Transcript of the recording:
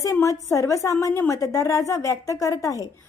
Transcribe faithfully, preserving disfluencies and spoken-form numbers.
असे मत सर्वसामान्य मतदार राजा व्यक्त करत आहे.